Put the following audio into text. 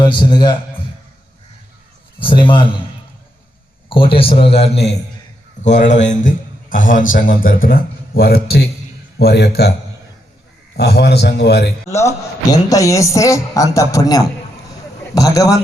వలసిందిగా శ్రీమాన్ కోటేశ్వరరావు గారిని కోరడమైంది. ఆహ్వాన సంఘం తరపున వారు వచ్చి వారి యొక్క ఆహ్వాన సంఘం వారి ఎంత చేస్తే అంత పుణ్యం. భగవంతుడు.